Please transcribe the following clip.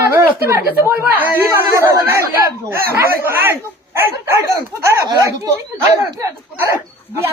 কিছু বলবো না।